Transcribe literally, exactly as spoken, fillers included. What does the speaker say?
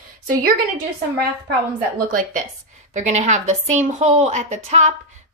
So you're gonna do some math problems that look like this. They're gonna have the same hole at the top.